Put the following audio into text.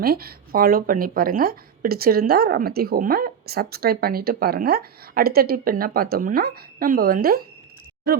Follow பண்ணி பாருங்கள். பிடிச்சிருந்தால் ரமதி ஹோமை சப்ஸ்கிரைப் பண்ணிவிட்டு பாருங்கள். அடுத்த டிப் என்ன பார்த்தோம்னா, நம்ம வந்து ஒரு